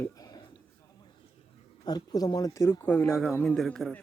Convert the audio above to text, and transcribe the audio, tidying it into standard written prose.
அற்புதமான திருக்கோவிலாக அமைந்திருக்கிறது.